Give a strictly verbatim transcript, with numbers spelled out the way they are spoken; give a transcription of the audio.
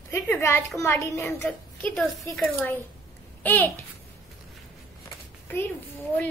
फिर राजकुमारी ने उन सबकी दोस्ती करवाई। एट। फिर वो।